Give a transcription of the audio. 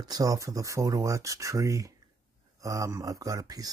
It's off of the Photoetch tree. I've got a piece